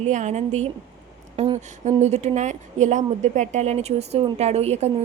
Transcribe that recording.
ఆనంది నుదుటిన ఇలా ముద్దు పెట్టాలని చూస్తూ ఉంటాడు. ఇక.